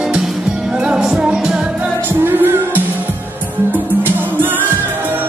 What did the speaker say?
And I'm so glad that you are mine.